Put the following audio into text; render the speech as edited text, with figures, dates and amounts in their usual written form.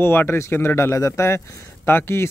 वो वाटर इसके अंदर डाला जाता है ताकि।